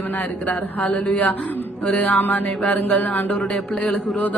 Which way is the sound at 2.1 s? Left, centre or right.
Left.